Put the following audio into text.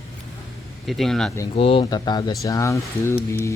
Titingnan natin kung tatagas ang tubig.